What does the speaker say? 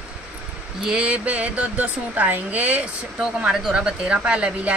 ये बे दो दो सूट आएंगे, स्टॉक हमारे धोरै भतेरा पहले भी ले।